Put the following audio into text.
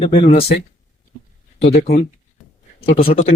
Balloon আছে। তো দেখুন ছোট ছোট।